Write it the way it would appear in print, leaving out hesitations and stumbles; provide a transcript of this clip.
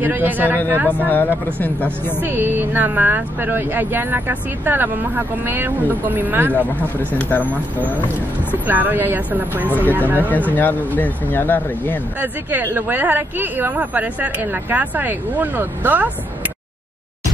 Quiero llegar a casa. Les vamos a dar la presentación. Sí, nada más, pero allá en la casita la vamos a comer junto con mi mamá. Y la vas a presentar más todavía. Sí, claro, ya se la puedo enseñar. Porque tenés que enseñar la rellena. Así que lo voy a dejar aquí y vamos a aparecer en la casa en 1, 2.